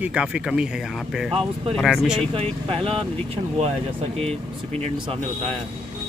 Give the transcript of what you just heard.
की काफ़ी कमी है यहाँ पे। हाँ, उस पर और एडमिशन का एक पहला निरीक्षण हुआ है, जैसा कि सुपरिटेंडेंट साहब ने बताया।